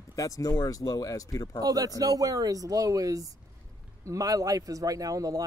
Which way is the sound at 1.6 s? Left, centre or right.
Right.